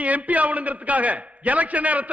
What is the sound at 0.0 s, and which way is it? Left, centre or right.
A man's voice, right.